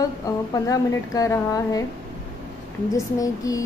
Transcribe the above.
15 minute का रहा है, जिसमें कि।